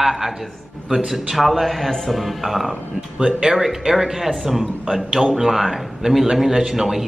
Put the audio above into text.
But T'Challa has some, but Eric has some a dope line. Let me let you know what he